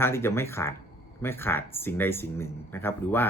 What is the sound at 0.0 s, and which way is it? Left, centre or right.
Speech, centre.